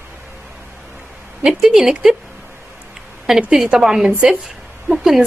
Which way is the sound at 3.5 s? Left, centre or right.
Centre.